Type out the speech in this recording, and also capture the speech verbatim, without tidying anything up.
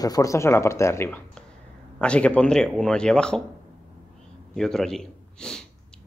Refuerzos en la parte de arriba. Así que pondré uno allí abajo y otro allí.